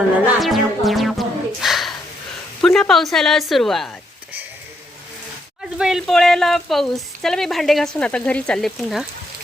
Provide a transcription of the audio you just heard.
पुन्हा पावसाला सुरुवात. आज बैल पोळ्याला पाऊस. चला, मी भांडे घासून आता घरी चालले पुन्हा.